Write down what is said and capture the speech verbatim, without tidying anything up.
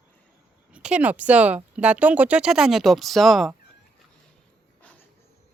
캔 없어. 나 똥꼬 쫓아다녀도 없어.